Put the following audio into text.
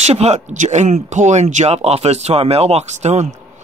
Should pull in job offers to our mailbox soon.